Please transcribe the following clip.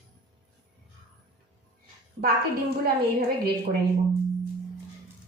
বাকি ডিমগুলো আমি এইভাবে গ্রেট করে নেব।